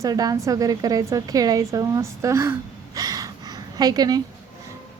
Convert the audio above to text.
Dance वगैरे करायचं, खेळायचं मस्त, आहे का नाही?